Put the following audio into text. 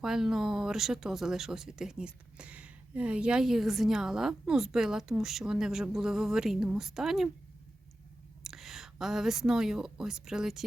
Буквально решето залишилось від тих гнізд. Я їх зняла, ну, збила, тому що вони вже були в аварійному стані. Весною ось прилетів.